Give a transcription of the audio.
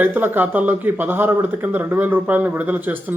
రైతుల ఖాతాల్లోకి 16వ విడత కింద 2000 రూపాయలను విడుదల చేస్తున్నారు.